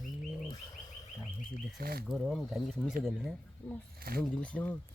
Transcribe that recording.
কাম হয়েছে দেখছ, গরম গান গেছে, মিশে দেন। হ্যাঁ, লুঙ্গি দিবস।